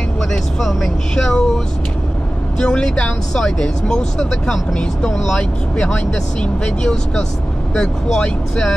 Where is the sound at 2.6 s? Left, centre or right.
Left.